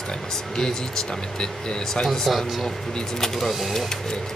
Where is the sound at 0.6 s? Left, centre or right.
Left.